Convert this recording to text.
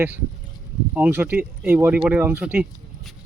অংশটি, এই বডি পার্টের অংশটি।